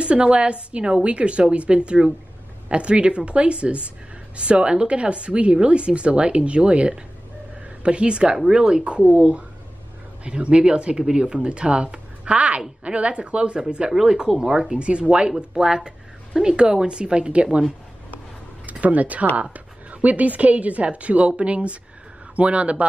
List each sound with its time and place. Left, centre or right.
0.0 s a woman's voice: right
9.1 s a woman's voice: right
14.8 s a woman's voice: right
18.7 s a woman's voice: right